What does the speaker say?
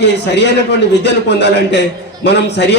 సరి అయినటువంటి విద్యను పొందాలంటే మనం సరి.